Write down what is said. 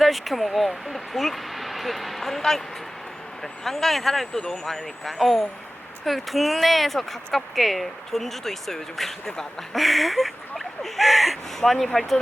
잘 시켜 먹어. 근데 그 한강, 그래, 한강에 사람이 또 너무 많으니까. 어. 그 동네에서 가깝게 전주도 있어, 요즘 그런 데 많아. 많이 발전.